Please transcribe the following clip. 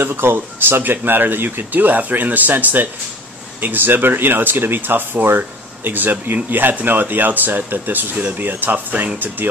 Difficult subject matter that you could do after, in the sense that exhibitor, you know, it's going to be tough for exhibit. You had to know at the outset that this was going to be a tough thing to deal.